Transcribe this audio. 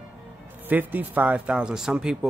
55,000. Some people